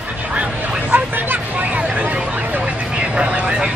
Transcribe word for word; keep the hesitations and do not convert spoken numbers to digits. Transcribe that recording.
Oh, they got more.